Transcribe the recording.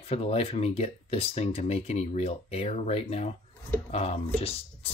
For the life of me, get this thing to make any real air right now. Just